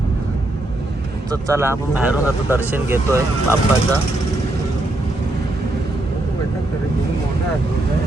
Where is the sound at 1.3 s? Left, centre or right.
Centre.